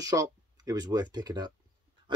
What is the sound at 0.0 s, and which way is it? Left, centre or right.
Speech, right.